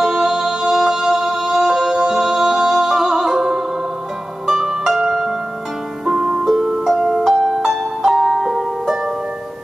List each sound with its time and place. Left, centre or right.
0.0 s music: centre
6.4 s music: centre
6.7 s music: centre